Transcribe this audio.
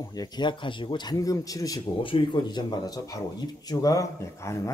계약하시고 잔금 치르시고 소유권 이전 받아서 바로 입주가 가능한.